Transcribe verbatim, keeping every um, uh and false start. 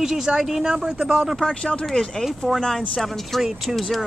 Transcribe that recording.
Gigi's I D number at the Baldwin Park Shelter is A four nine seven three two zero.